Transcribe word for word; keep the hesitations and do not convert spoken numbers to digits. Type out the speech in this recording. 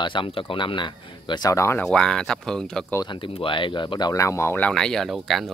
Xong cho cậu Năm nè, rồi sau đó là qua thắp hương cho cô Thanh Tim Huệ, rồi bắt đầu lau mộ, lau nãy giờ đâu cả nửa.